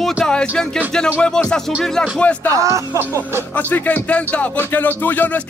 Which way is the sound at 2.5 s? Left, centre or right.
Right.